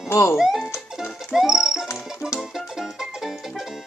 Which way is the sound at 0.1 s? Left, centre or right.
Left.